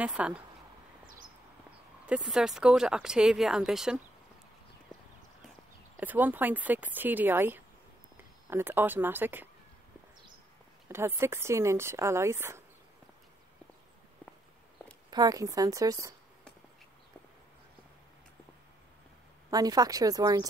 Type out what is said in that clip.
Nissan. This is our Skoda Octavia Ambition. It's 1.6 TDI and it's automatic. It has 16-inch alloys, parking sensors, manufacturer's warranty.